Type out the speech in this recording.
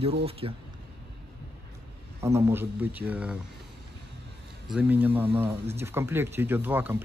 Кодировки. Она может быть заменена на... В комплекте идет два комплекта.